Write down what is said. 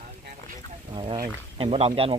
Trời ơi, em bỏ đồng cho anh một.